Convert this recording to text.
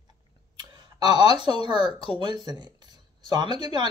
I also heard coincidence. So I'm going to give y'all